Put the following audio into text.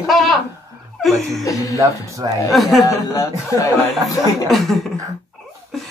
But you'd love to try. Yeah, I'd love to try one.